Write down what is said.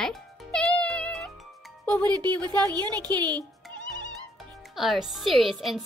What would it be without Unikitty? Our serious and